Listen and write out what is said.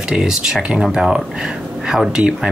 Days checking about how deep my